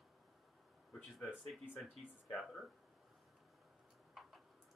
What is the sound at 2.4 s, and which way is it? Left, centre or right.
Speech, centre.